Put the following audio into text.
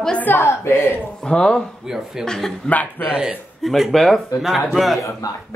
What's up? Macbeth. Huh? We are filming Macbeth. Macbeth? The tragedy of Macbeth.